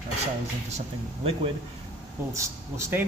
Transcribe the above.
Our cells into something liquid. We'll stain.